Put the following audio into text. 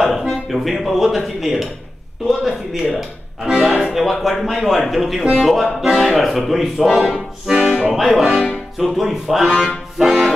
Eu venho para outra fileira. Toda fileira atrás é o acorde maior. Então eu tenho Dó, Dó maior. Se eu estou em Sol, Sol maior. Se eu estou em Fá, Fá maior.